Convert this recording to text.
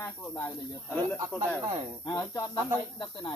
គោលដៅដែលយក ឥឡូវអត់គោលដៅ ហើយចត់ដឹងដឹកទៅណា?